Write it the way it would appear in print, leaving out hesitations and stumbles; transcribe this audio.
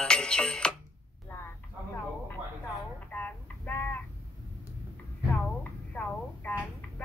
Là 6 6 8 3 6 6 8.